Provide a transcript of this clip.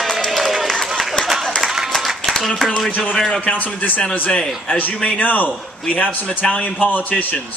Sono Pierluigi Olivero, Councilman di San Jose. As you may know, we have some Italian politicians.